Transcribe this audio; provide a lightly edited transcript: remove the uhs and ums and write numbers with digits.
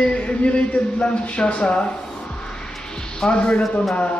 Emulated lang siya sa hardware na to na.